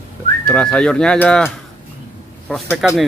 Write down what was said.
Teras sayurnya aja prospekan nih.